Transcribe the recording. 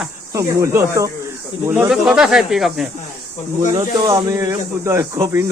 মূলত কথা সাহিত্যিক আপনি? মূলত আমি বোধহয় কবি।